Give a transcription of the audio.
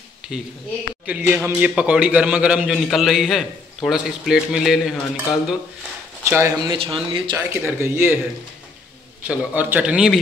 ठीक है। के लिए हम ये पकौड़ी गर्मा गर्म जो निकल रही है थोड़ा सा इस प्लेट में ले लें। हाँ निकाल दो। चाय हमने छान ली है, चाय किधर गई? ये है। चलो, और चटनी भी।